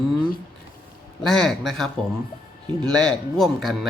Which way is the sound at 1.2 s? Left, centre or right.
Centre.